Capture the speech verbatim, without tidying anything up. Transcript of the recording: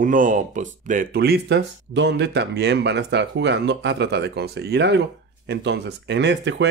Uno, pues, de tulistas, donde también van a estar jugando a tratar de conseguir algo. Entonces, en este juego